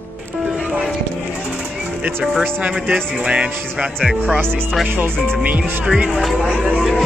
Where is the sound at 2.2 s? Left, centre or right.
Centre.